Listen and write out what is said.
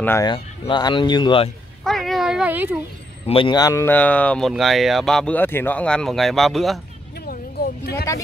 Này á, nó ăn như người. Con này vậy chú. Mình ăn một ngày 3 bữa thì nó cũng ăn một ngày 3 bữa. Nhưng mà gồm.